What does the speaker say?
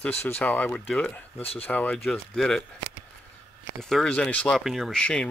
This is how I would do it. This is how I just did it. If there is any slop in your machine,